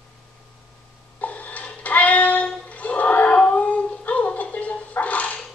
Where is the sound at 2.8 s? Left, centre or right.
Left.